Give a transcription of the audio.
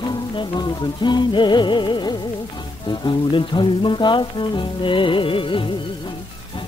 눈에 눈웃음 지네 꿈꾸는 젊은 가슴에.